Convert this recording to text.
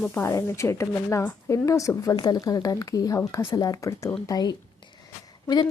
పారాయణ చేయటం వలన ఎన్నో శుభ ఫలితాలు కలగడానికి అవకాశాలు ఏర్పడుతూ ఉంటాయి. విధంగా.